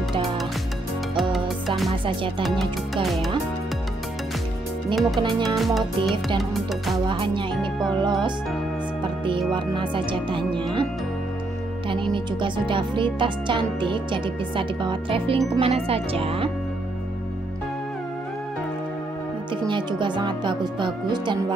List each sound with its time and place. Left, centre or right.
2.0 s speech: centre
2.6 s speech: centre
4.9 s speech: centre
7.1 s speech: centre
9.5 s speech: centre
11.9 s speech: centre
19.7 s speech: centre